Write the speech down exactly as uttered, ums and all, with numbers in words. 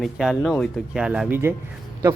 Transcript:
ખ્યાલ ન હોય તો ખ્યાલ આવી જાય. તો.